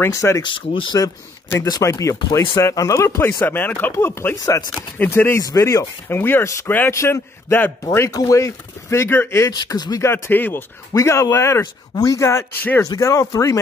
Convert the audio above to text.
Ringside exclusive. I think this might be a playset. Another playset, man. A couple of playsets in today's video. And we are scratching that breakaway figure itch because we got tables. We got ladders. We got chairs. We got all three, man.